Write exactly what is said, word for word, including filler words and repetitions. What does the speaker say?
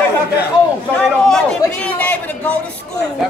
They not that old, so they don't know. Being able to go to school.